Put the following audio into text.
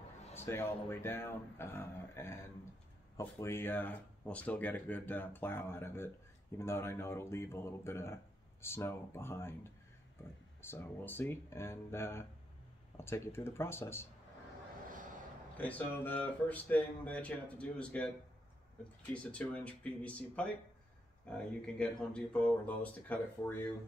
stay all the way down, and hopefully we'll still get a good plow out of it, even though I know it'll leave a little bit of snow behind. But so we'll see, and I'll take you through the process. Okay, so the first thing that you have to do is get a piece of 2-inch PVC pipe. You can get Home Depot or Lowe's to cut it for you.